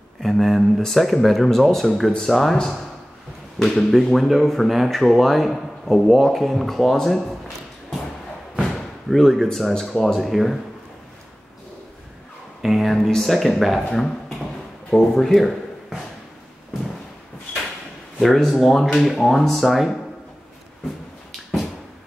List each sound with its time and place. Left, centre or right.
0.2 s speech: centre
8.7 s thump: centre
9.5 s speech: centre
12.6 s a sound: centre
12.9 s speech: centre
14.9 s speech: centre
18.2 s speech: centre